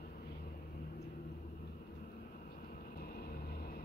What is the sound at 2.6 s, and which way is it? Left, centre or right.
Vehicle, left.